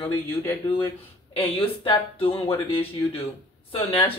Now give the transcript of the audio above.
Really you that do it, and you stop doing what it is you do. So now